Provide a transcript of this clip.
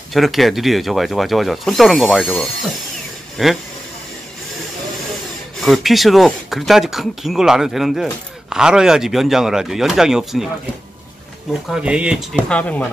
저렇게 느려요. 저봐요, 저봐, 저봐, 저봐. 손 떠는 거 봐요, 저거. 예? 그 피스도 그다지 큰 긴 걸로 안 해도 되는데 알아야지 면장을 하죠. 연장이 없으니까. 녹화기 AHD 400만.